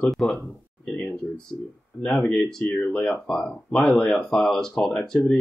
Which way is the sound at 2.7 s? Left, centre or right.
Centre.